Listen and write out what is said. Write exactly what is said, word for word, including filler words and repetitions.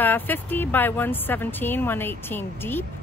Uh, fifty by one seventeen, one eighteen deep.